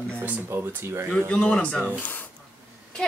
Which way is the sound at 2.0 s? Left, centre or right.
Left.